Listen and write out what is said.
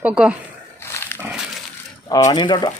പൊക്കോ. ആണിയുണ്ടോ?